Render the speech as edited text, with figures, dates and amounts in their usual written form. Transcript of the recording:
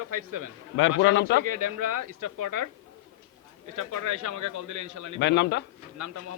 57। ভাইয়ের পুরো নামটা? Demra staff quarter. Staff quarter এসে আমাকে কল দিলে ইনশাআল্লাহ। ভাইয়ের নামটা? নামটা।